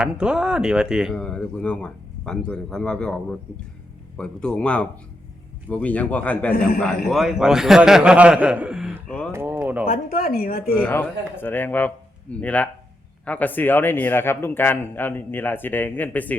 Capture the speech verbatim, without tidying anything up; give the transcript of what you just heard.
นตัวนี่ว่าติ เออแล้วคุณน้องว่าฝันตัวนี้ฝันว่าไปออกรถเปิดประตูออกมาบ่มีหยังพอขั้นแป้นอย่างกลางโอ้ยฝันตัวนี่ว่าโอ้ย โอ้เนาะ ฝันตัวนี่ว่าติ เอาแสดงว่านี่ละเฮาก็ซื้อเอาในนี่ล่ะครับลุงการเอานี่นี่ล่ะสิได้เงินไปซื้อ